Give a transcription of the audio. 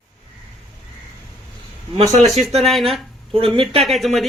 मसाला शिजत नाही ना, थोडं मीठ टाकायचं मध्ये.